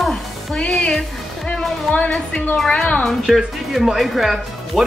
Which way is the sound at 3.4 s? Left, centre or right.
Centre.